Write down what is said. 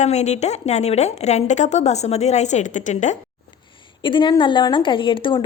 വേണ്ടിയിട്ട് ഞാനിവിടെ 2 cup basmati rice എടുത്തിട്ടുണ്ട്. ഇത് ഞാൻ നല്ലവണ്ണം കഴുകിയെടുത്ത്.